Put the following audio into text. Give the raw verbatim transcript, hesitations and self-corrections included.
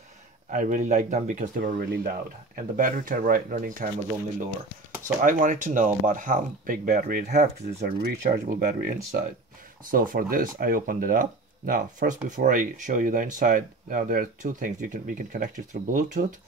I really liked them because they were really loud, and the battery time running time was only lower. So I wanted to know about how big battery it had, because it's a rechargeable battery inside. So for this, I opened it up. Now, first, before I show you the inside, now there are two things. You can we can connect it through Bluetooth.